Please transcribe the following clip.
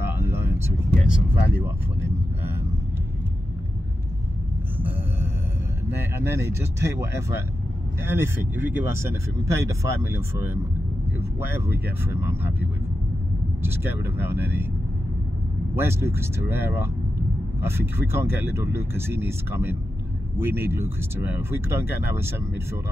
Out on loan so we can get some value up on him. And then he just take whatever, anything. If you give us anything, we paid the 5 million for him. If whatever we get for him, I'm happy with. Just get rid of Elneny. Where's Lucas Torreira? I think if we can't get little Lucas, he needs to come in. We need Lucas Torreira. If we don't get another 7 midfielder,